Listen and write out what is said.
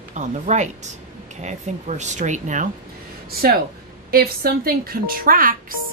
On the right. Okay, I think we're straight now. So if something contracts,